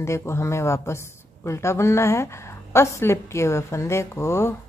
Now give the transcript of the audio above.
फंदे को हमें वापस उल्टा बुनना है और स्लिप किए हुए फंदे को।